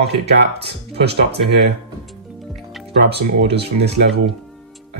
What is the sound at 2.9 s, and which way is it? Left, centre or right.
Speech, right.